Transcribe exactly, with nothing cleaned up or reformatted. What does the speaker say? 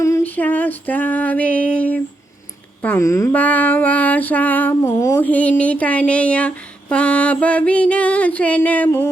ശാസ്താവേ. പമ്പാവാസ മോഹിനി തനയ പാപവിനാശനമൂ.